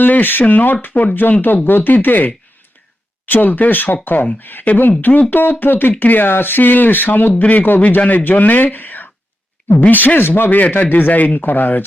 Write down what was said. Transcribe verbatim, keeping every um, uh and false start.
Not পর্যন্ত গতিতে চলতে সক্ষম এবং দ্রুত প্রতিক্রিয়াশীল সামুদ্রিক অভিযানের জন্য বিশেষভাবে এটা ডিজাইন করা হয়েছে।